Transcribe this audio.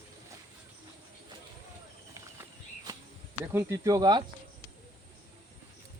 দেখুন তৃতীয় গাছ।